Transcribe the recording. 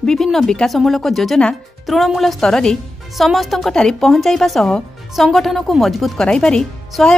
ବିଭିନ୍ନ ବିକାଶମୂଳକ ଯୋଜନା ତୃଣମୂଳ ସ୍ତରରେ ସମସ୍ତଙ୍କଠାରେ ପହଞ୍ଚାଇବା ସହ ସଂଗଠନକୁ ମଜବୁତ କରାଇବାରେ ସହାୟକ।